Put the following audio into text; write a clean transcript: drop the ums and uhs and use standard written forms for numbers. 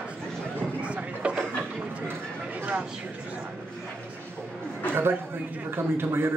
I'd like to thank you for coming to my